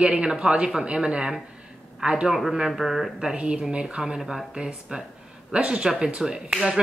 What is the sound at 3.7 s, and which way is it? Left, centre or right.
Speech, centre.